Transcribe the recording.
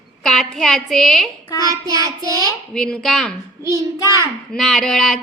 काथ्याचे. काथ्याचे. विणकाम. विणकाम. नारळाचे.